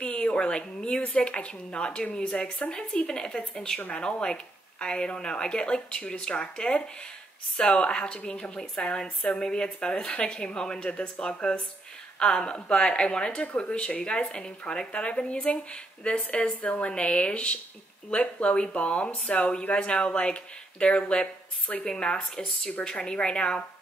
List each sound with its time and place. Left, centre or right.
0.0 s speech: centre